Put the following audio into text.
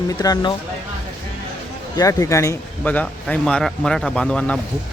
मित्रांनो, या ठिकाणी बघा, काही मराठा बांधवांना भूक.